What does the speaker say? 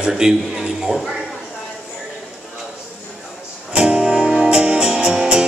Ever do anymore.